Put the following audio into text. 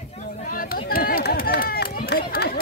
Rồi, vỗ tay, vỗ tay.